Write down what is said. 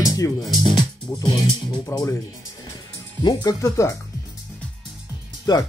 Активная, будто у вас на управлении. Ну, как-то так. Так,